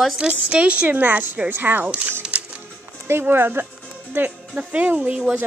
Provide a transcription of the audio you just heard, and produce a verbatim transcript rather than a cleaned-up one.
Was the station master's house. They were the, the family was.